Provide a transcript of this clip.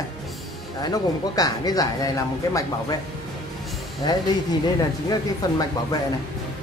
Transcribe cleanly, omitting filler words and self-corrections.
Đấy, nó gồm có cả cái giải này là một cái mạch bảo vệ. Đấy, đây thì đây là chính là cái phần mạch bảo vệ này.